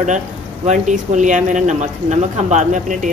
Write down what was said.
Powder, 1 teaspoon लिया है मैंने नमक। नमक हम बाद में अपने टेस्ट।